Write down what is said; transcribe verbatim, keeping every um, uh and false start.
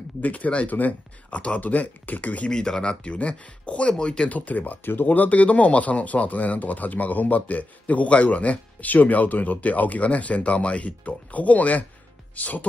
できてないとね、後々ね、結局響いたかなっていうね、ここでもういってん取ってればっていうところだったけども、まあその、その後ね、なんとか田島が踏ん張って、で、ごかい裏ね、塩見アウトに取って、青木がね、センター前ヒット。ここもね、外